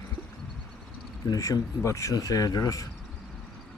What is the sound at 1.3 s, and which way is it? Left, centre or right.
Speech, left.